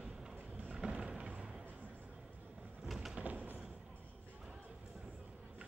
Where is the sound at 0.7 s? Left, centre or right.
Centre.